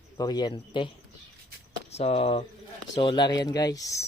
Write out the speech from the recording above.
Kuryente. So, solar yan, guys.